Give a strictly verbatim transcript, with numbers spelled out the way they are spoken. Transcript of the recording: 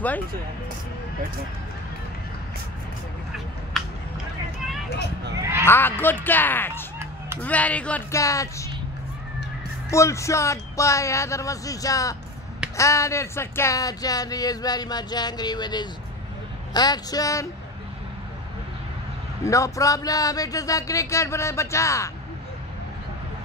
Bhai. Ah, good catch. Very good catch. Pull shot by Haider Wasisha. And it's a catch, and he is very much angry with his action. No problem. It is a cricket, bacha.